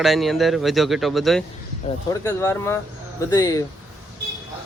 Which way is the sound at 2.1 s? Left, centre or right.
Centre.